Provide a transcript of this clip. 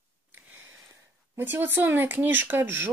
Мотивационная книжка.